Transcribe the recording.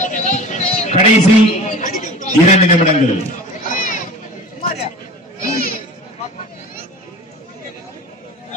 கடைசி 2 நிமிடங்கள்.